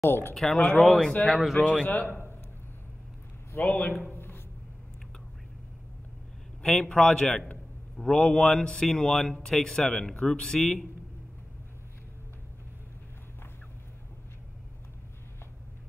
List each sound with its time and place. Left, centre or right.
0.0 s speech: left
0.3 s speech: centre
1.9 s a man's voice: left
3.5 s a man's voice: left
4.1 s a sound: left
6.6 s speech: centre